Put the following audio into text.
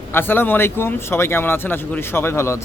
আসসালামু আলাইকুম, সবাই কেমন আছেন? আশা করি সবাই ভালো আছেন।